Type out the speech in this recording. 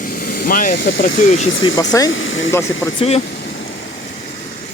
Має ще працюючий свій басейн, він досі працює.